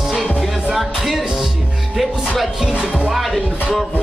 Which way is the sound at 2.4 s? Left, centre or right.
Centre.